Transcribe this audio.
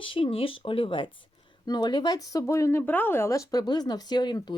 Ніж олівець. Ну, олівець з собою не брали, але ж приблизно всі орієнтуються.